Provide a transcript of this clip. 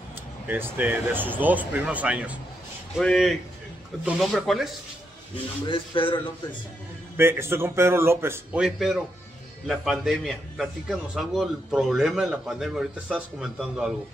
De sus dos primeros años. Oye, ¿tu nombre cuál es? Mi nombre es Pedro López. Estoy con Pedro López. Oye, Pedro, la pandemia, platícanos algo del problema de la pandemia. Ahorita estabas comentando algo.